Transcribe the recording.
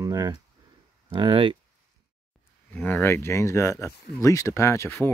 There. All right. All right, Jane's got at least a patch of 4.